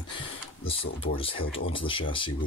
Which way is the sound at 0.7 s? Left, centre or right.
Centre.